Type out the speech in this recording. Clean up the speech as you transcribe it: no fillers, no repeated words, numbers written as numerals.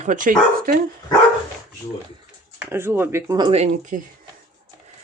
Хоче їсти? Жлобік. Жлобік маленький.